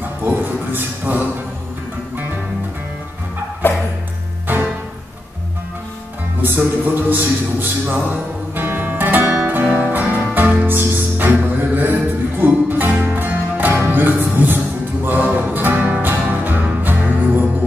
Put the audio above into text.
A porta principal. No céu de Gotham City é um sinal. Sistema elétrico, nervoso contra o mal. Meu amor.